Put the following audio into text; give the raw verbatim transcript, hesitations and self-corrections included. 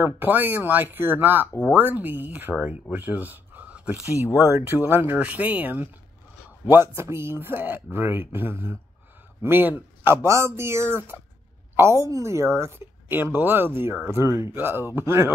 Playing like you're not worthy, right, which is the key word to understand what's being said, right? Men above the earth, on the earth, and below the earth.